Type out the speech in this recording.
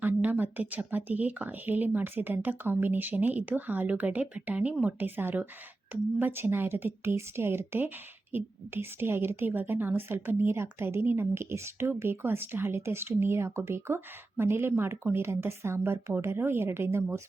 ಅನ್ನ ಮತ್ತು ಚಪಾತಿಗೆ ಹೇಳಿ ಮಾಡಿಸಿದಂಥ ಕಾಂಬಿನೇಷನ್ನೇ ಇದು. ಆಲೂಗಡ್ಡೆ ಬಟಾಣಿ ಮೊಟ್ಟೆ ಸಾರು ತುಂಬ ಚೆನ್ನಾಗಿರುತ್ತೆ, ಟೇಸ್ಟಿಯಾಗಿರುತ್ತೆ, ಇದು ಟೇಸ್ಟಿಯಾಗಿರುತ್ತೆ. ಇವಾಗ ನಾನು ಸ್ವಲ್ಪ ನೀರು ಹಾಕ್ತಾಯಿದ್ದೀನಿ. ನಮಗೆ ಎಷ್ಟು ಬೇಕೋ ಅಷ್ಟು ಅಳತೆ ಅಷ್ಟು ನೀರು ಹಾಕೋಬೇಕು. ಮನೇಲೇ ಮಾಡ್ಕೊಂಡಿರೋಂಥ ಸಾಂಬಾರು ಪೌಡರು 2ರಿಂದ 3.